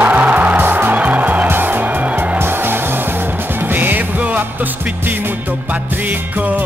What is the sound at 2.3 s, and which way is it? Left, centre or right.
Music, right.